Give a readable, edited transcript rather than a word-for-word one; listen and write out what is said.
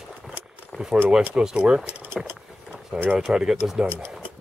before the wife goes to work. So I got to try to get this done.